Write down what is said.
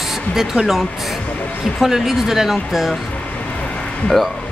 D'être lente, qui prend le luxe de la lenteur. Alors,